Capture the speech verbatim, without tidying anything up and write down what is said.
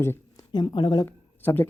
છે. એમ અલગ અલગ સબ્જેક્ટ.